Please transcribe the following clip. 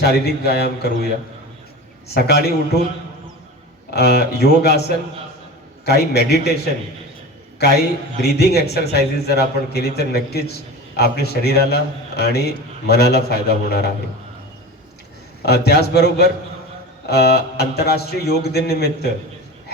शारीरिक व्यायाम करूया. सकाळी उठून योगासन, काही मेडिटेशन, काही ब्रीदिंग एक्सरसाइजेस जर आपण केली तर नक्कीच आपल्या शरीराला आणि मनाला फायदा होणार आहे. त्याचबरोबर आंतरराष्ट्रीय योग दिन निमित्त.